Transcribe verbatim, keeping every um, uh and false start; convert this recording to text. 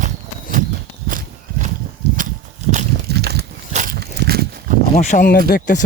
আমার সামনে দেখতেছে।